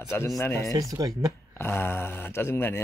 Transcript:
짜증나네. 셀 수가 있나? 아, 짜증나네.